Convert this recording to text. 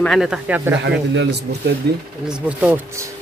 معانا تحت يا عبد الرحمن؟ في حاجات اللي هي السبورتات دي. السبورتات.